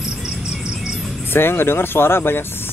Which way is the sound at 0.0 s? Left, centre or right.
Centre.